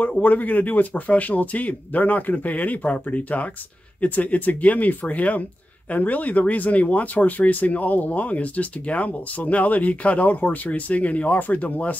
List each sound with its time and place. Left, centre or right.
0.2 s speech: left